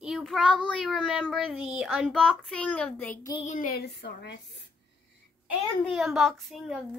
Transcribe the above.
You probably remember the unboxing of the Giganotosaurus and the unboxing of